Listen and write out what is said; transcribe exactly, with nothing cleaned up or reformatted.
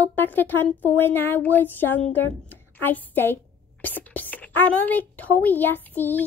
Back to time for when I was younger. I say, psst, psst, I'm a Victoria Secret.